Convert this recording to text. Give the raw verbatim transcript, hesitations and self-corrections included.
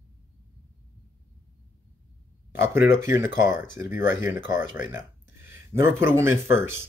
I'll put it up here in the cards. It'll be right here in the cards right now. Never put a woman first.